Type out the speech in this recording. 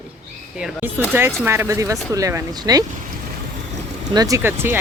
ઈસુ જાય છે, મારે બધી વસ્તુ લેવાની છે નહીં, નજીક જ છે.